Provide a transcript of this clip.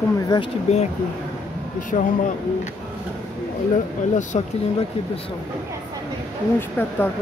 Como investe bem aqui. Deixa eu arrumar o... Olha só que lindo aqui, pessoal. Um espetáculo.